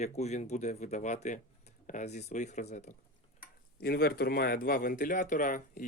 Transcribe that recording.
Яку він буде видавати зі своїх розеток. Інвертор має два вентилятора.